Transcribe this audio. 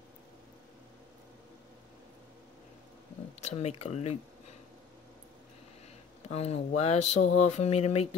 To make a loop. I don't know why it's so hard for me to make